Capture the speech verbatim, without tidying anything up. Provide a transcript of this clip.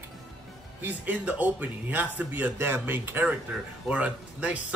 He's in the opening. He has to be a damn main character or a nice.